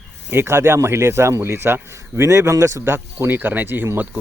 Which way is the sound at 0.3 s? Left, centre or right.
Right.